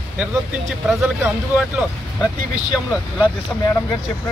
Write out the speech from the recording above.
నిర్వర్తించి ప్రజలకు అందుబాటులో ప్రతి విషయంలో ఇలా దిశ మేడం గారు చెప్పిన.